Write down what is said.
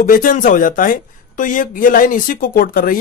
बेचैन सा हो जाता है। तो ये लाइन इसी को कोट कर रही है।